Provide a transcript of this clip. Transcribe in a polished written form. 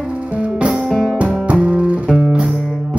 (no speech)